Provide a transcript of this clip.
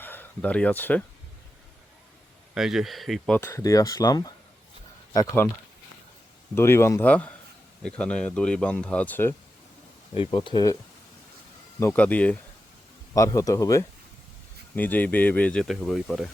দাঁড়িয়ে আছে। এই যে এই পথ দিয়ে আসলাম। এখন দড়ি বান্ধা, এখানে দড়ি বান্ধা আছে। এই পথে নৌকা দিয়ে পার হতে হবে, নিজেই বেয়ে বেয়ে যেতে হবে ওই পারে।